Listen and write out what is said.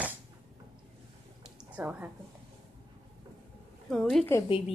So what happened? Oh, look at baby.